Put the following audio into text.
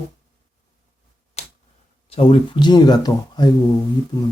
자, 우리 부진이가 또, 아이고, 이쁜 놈.